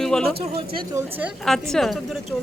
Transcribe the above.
বলো। বছর হয়েছে চলছে। আচ্ছা। 3 বছর ধরে।